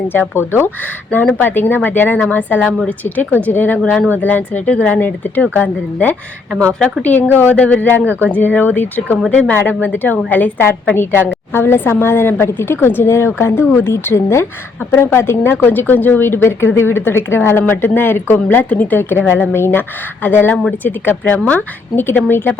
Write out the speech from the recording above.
செஞ்சால் போதும். நானும் பார்த்தீங்கன்னா மத்தியானம் நமாஸெல்லாம் முடிச்சுட்டு கொஞ்சம் நேரம் குரான் ஓதலான்னு சொல்லிட்டு குரான் எடுத்துகிட்டு உட்காந்துருந்தேன். நம்ம அஃப்ரா குட்டி எங்கே ஓத விடுறாங்க, கொஞ்ச நேரம் ஓதிட்டு இருக்கும் போதே மேடம் வந்துட்டு அவங்க வேலையை ஸ்டார்ட் பண்ணிட்டாங்க. அவளை சமாதானப்படுத்திட்டு கொஞ்ச நேரம் உட்காந்து ஓதிட்டு இருந்தேன். அப்புறம் பார்த்தீங்கன்னா கொஞ்சம் கொஞ்சம் வீடு பெருக்கிறது, வீடு துடைக்கிற வேலை மட்டும்தான் இருக்கும்ல, துணி துவைக்கிற வேலை மெயினாக. அதெல்லாம் முடிச்சதுக்கப்புறமா இன்றைக்கி நம்ம வீட்டில்.